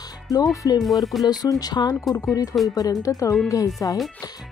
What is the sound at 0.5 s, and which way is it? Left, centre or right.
Speech, left.